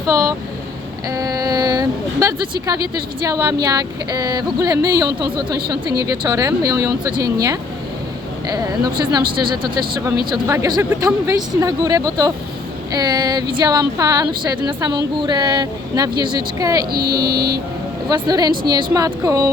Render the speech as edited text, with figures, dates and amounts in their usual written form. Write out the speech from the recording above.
Bardzo ciekawie też widziałam, jak w ogóle myją tą Złotą Świątynię wieczorem, myją ją codziennie. No przyznam szczerze, to też trzeba mieć odwagę, żeby tam wejść na górę, bo to widziałam, pan wszedł na samą górę, na wieżyczkę i własnoręcznie szmatką.